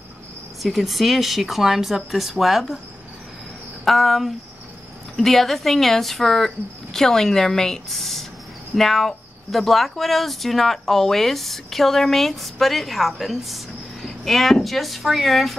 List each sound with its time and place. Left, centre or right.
0.6 s speech: centre
3.8 s speech: centre